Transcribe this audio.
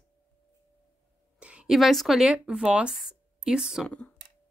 E vai escolher voz e som.